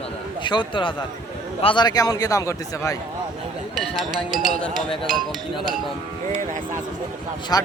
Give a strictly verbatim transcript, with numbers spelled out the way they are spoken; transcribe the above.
সত্তর হাজার। বাজারে কেমন কি দাম করতেছে ভাই? ষাট ভাঙে দু হাজার কম, এক হাজার কম, তিন হাজার কম। ষাট।